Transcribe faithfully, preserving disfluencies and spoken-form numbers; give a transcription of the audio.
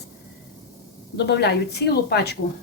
Добавляю цілу пачку.